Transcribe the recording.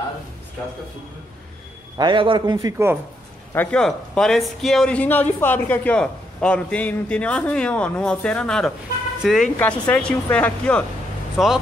Descasca tudo, né? Aí agora como ficou, ó. Aqui, ó, parece que é original de fábrica aqui, ó. Ó, não tem nenhum arranhão, ó, não altera nada, ó. Você encaixa certinho o ferro aqui, ó. Só.